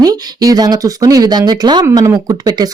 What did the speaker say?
ఈ విధంగా చూసుకొని ఈ విధంగా ఇట్లా మనము కుట్టు పెట్టేసుకో.